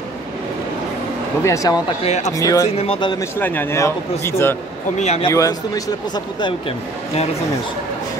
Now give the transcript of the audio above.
Bo wiesz, ja mam taki abstrakcyjny model myślenia, nie? No, ja po prostu widzę. Pomijam, ja po prostu myślę poza pudełkiem. Nie rozumiesz.